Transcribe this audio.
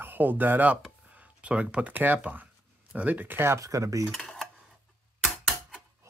Hold that up so I can put the cap on. I think the cap's going to be